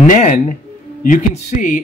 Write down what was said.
And then you can see